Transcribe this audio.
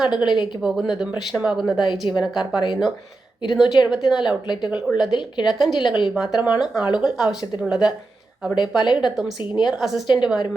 നാടുകളിലേക്ക് പോകുന്നതും പ്രശ്നമാകുന്നതായി ജീവനക്കാർ പറയുന്നു. 274 ഔട്ട്ലെറ്റുകൾ ഉള്ളതിൽ കിഴക്കൻ ജില്ലകളിൽ മാത്രമാണ് ആളുകൾ ആവശ്യത്തിനുള്ളത്. അവിടെ പലയിടത്തും സീനിയർ അസിസ്റ്റന്റുമാരും.